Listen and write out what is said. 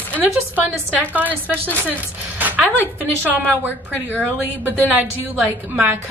And they're just fun to snack on, especially since I like finish all my work pretty early, but then I do like my